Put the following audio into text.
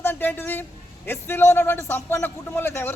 అంటే ఏంటిది? ఎస్సీలో ఉన్నటువంటి సంపన్న కుటుంబంలో ఎవరు?